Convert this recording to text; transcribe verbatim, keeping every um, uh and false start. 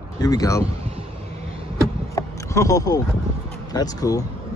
Here we go. Oh, that's cool.